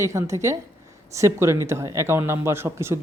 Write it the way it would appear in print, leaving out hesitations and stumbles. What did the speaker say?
এখান থেকে সেভ করে নিতে হয়, অ্যাকাউন্ট নাম্বার সব কিছু।